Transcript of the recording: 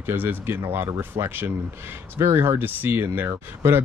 because it's getting a lot of reflection. It's very hard to see in there. But I've